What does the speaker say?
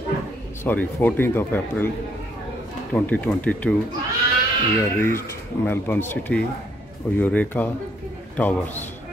Sorry, 14th of April 2022. We have reached Melbourne City, Eureka Towers.